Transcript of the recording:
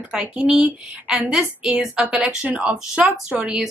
Kaikini, and this is a collection of short stories.